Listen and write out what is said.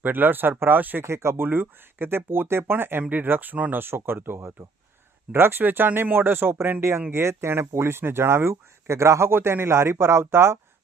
Peddler Sarfaraz શેખે કબૂલ્યું કે તે પોતે પણ એમડી ડ્રગ્સનો નશો કરતો હતો. ડ્રગ્સ વેચાણની મોડસ ઓપરેન્ડી અંગે તેણે પોલીસને જણાવ્યું કે ગ્રાહકો તેની લારી પર આવતા.